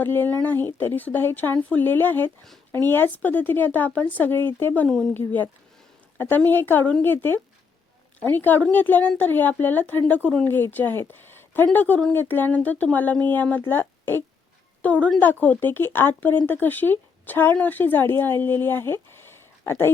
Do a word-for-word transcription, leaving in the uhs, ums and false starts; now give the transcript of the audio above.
वापरलेला नाही तरीसुद्धा हे छान फुललेले आहेत. आणि याच पद्धतीने आता आपण सगळे इथे बनवून घेऊयात. आता मी हे काढून घेते आणि काढून घेतल्यानंतर हे आपल्याला थंड करून घ्यायचे आहेत. थंड करून घेतल्यानंतर तुम्हाला मी यामधला एक तोडून दाखवते की आतपर्यंत कशी छान अशी जाडी आलेली आहे. आता.